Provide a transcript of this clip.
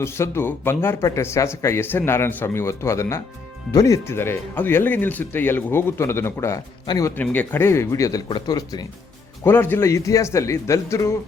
ಸದ್ದು ಬಂಗಾರಪೇಟೆ ಶಾಸಕ SN Narayanaswamy ಇವತ್ತು ಅದನ್ನು ಧ್ವನಿ ಎತ್ತಿದ್ದಾರೆ. ಅದು ಎಲ್ಲಿಗೆ ನಿಲ್ಲಿಸುತ್ತೆ, ಎಲ್ಲಿಗೆ ಹೋಗುತ್ತೆ ಅನ್ನೋದನ್ನು ಕೂಡ ನಾನು ಇವತ್ತು ನಿಮಗೆ ಕಡೆಯ ವಿಡಿಯೋದಲ್ಲಿ ಕೂಡ ತೋರಿಸ್ತೀನಿ. ಕೋಲಾರ ಜಿಲ್ಲೆ ಇತಿಹಾಸದಲ್ಲಿ ದಲಿತರು